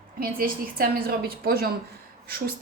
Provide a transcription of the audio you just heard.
Więc jeśli chcemy zrobić poziom szósty,